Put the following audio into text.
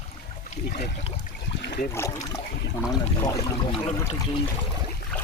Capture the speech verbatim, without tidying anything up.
మన. జూమ్.